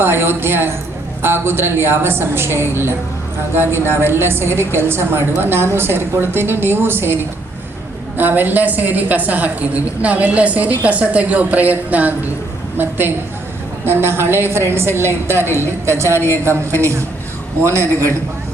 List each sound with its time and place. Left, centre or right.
0.0 s a woman's voice: right
8.2 s a woman's voice: right